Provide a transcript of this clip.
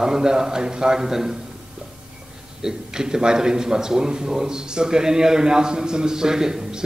Namen da eintragen, dann kriegt ihr weitere Informationen von uns. Silke, any other announcements in this break? Silke,